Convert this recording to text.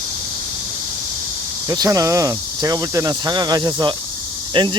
이 차는 제가 볼 때는 사가 가셔서 엔진.